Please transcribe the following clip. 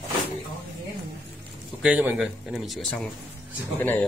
Ok nha mọi người, cái này mình sửa xong rồi. Cái này.